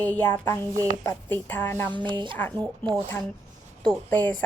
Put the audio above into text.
Ñātaṃ ye pattidānamme anumodantu te.